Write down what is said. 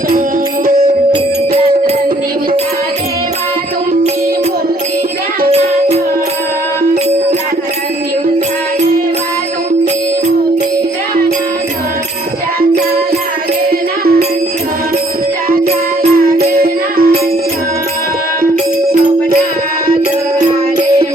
रात्रंदिवसा देवा तुमची मूर्ती ध्यानात, रात्रंदिवसा देवा तुमची मूर्ती ध्यानात, त्याचा लागेना अंत, त्याचा लागेना अंत. स्वप्नात आले.